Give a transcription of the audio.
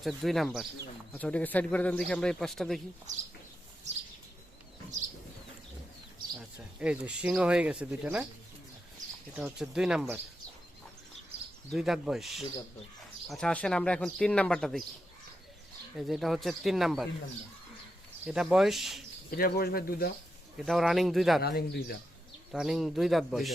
আচ্ছা, দুই নাম্বার। আচ্ছা, ওটাকে সাইড করে দেন, দেখি আমরা এই পাশটা দেখি। আচ্ছা, এই যে সিংহ হয়ে গেছে দুইটা না? এটা হচ্ছে দুই নাম্বার, দুই দাঁত বয়স। আচ্ছা, আসেন আমরা এখন তিন নাম্বারটা দেখি। এই যে এটা হচ্ছে তিন নাম্বার। এটা বয়স? এটা বয়স ভাই দুই দাঁত। এটাও রানিং দুই দাঁত। রানিং দুই দাঁত। রানিং দুই দাঁত বয়স।